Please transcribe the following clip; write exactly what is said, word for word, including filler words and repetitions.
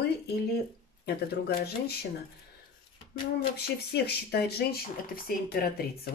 Вы или это другая женщина. Ну, он вообще всех считает женщин, это все императрицы.